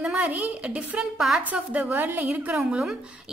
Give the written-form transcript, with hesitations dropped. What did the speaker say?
இந்த மாதிரி different parts of the வேர்ல்டில் இருக்கிறவங்களும்.